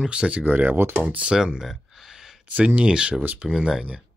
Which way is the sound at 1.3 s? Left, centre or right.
Centre.